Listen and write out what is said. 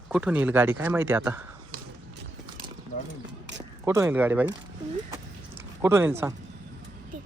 कुठून येईल गाडी काय माहिती आता. कुठून येईल गाडी बाई? कुठून येईल सांग.